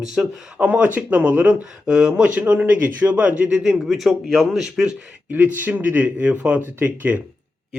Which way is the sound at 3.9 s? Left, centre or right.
Centre.